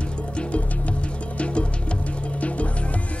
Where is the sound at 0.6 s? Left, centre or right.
Left.